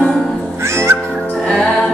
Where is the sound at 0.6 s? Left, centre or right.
Right.